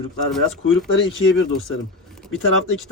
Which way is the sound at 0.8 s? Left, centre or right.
Left.